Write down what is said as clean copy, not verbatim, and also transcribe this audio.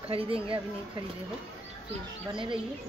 खरीदेंगे, अभी नहीं खरीदे हो, फिर बने रहिए।